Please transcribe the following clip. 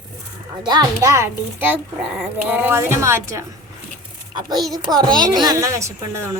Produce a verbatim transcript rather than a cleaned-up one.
അത് അന്റെ അടിത്തെ പ്ര- വേറെ. ഓ, അതിനെ മാറ്റാം. അപ്പൊ ഇത് കൊറേ ഇതിന് നല്ല വിശപ്പുണ്ട് തോന്നുന്നു.